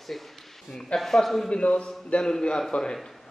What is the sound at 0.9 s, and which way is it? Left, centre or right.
Speech, centre.